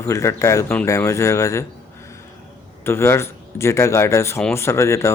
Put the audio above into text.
ফিল্টারটা একদম ড্যামেজ হয়ে গেছে। তো ভিউয়ার্স, যেটা গাড়িটার সমস্যাটা যেটা